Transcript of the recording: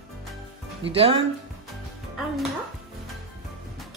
You done? I don't know.